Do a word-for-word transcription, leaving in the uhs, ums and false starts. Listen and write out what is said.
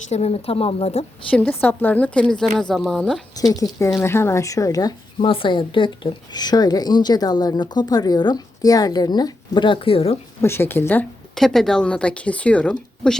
İşlemimi tamamladım. Şimdi saplarını temizleme zamanı. Kekiklerimi hemen şöyle masaya döktüm. Şöyle ince dallarını koparıyorum. Diğerlerini bırakıyorum. Bu şekilde. Tepe dalını da kesiyorum. Bu